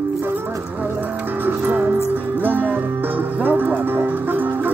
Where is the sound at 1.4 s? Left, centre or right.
Right.